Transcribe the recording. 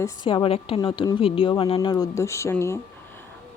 এসেছি আবার একটা নতুন ভিডিও বানানোর উদ্দেশ্য নিয়ে।